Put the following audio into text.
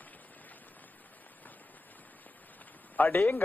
அடேங்க.